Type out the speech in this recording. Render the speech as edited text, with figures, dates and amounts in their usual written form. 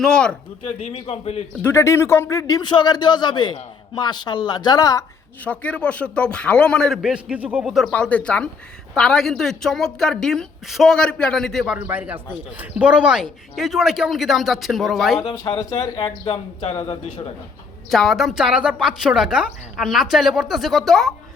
নর। দুটো ডিমই কমপ্লিট। দুটা ডিমই কমপ্লিট, ডিম সহকারে দেওয়া যাবে। মাশাল্লাহ, যারা শখের বশত ভালো মানের বেশ কিছু কবুতর পালতে চান তারা কিন্তু এই চমৎকার ডিম সহকারে পেয়াটা নিতে পারবেন বাইরের কাছ থেকে। বড় ভাই, এই জোড়া কেমন কি দাম চাচ্ছেন বড় ভাই? দাম 4.5, একদম 4200 টাকা। চাওয়া দাম 4500 টাকা, আর না চাইলে পড়তেছে কত?